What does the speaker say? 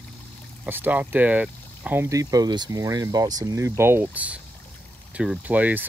I stopped at Home Depot this morning and bought some new bolts to replace